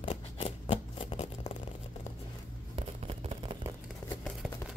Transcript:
(no speech)